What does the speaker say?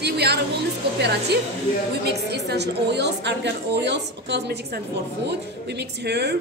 We are a women's cooperative. We mix essential oils, argan oils, cosmetics and for food. We mix herbs.